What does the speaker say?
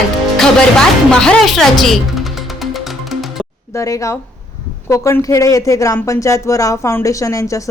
खबरबात महाराष्ट्राची. दरेगाव कोकणखेडे येथे ग्रामपंचायत व राह फाउंडेशन यांच्या.